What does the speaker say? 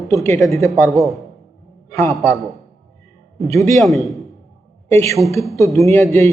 উত্তর কি এটা দিতে পারবো? হ্যাঁ, পারবো। যদি আমি এই সংক্ষিপ্ত দুনিয়ার যেই